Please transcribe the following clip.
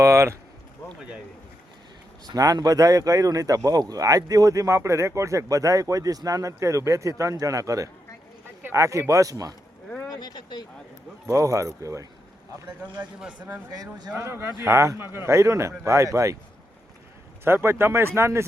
બહુ મજા આવી. સ્નાન બધાએ કર્યું નહીં તો બહુ આજ દી સુધીમાં આપણે રેકોર્ડ છે કે બધાએ કોઈ દી સ્નાન નથી કર્યું, 2 થી 3 જણા કરે આખી બસમાં. બહુ સારું કહેવાય. આપણે ગંગાજીમાં સ્નાન કર્યું છે? હા, કર્યું ને ભાઈ. ભાઈ સરપંચ, તમે સ્નાનની.